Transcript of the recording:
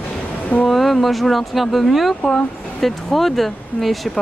Ouais, moi je voulais un truc un peu mieux quoi. Peut-être Rhode, mais je sais pas.